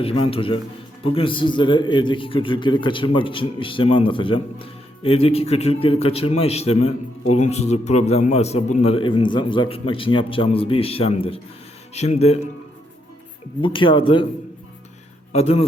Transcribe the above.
Ercüment Hoca. Bugün sizlere evdeki kötülükleri kaçırmak için işlemi anlatacağım. Evdeki kötülükleri kaçırma işlemi, olumsuzluk, problem varsa bunları evinizden uzak tutmak için yapacağımız bir işlemdir. Şimdi bu kağıdı adınızı